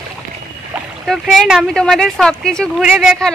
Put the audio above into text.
তো ফ্রেন্ড, আমি তোমাদের সব কিছু ঘুরে দেখালাম।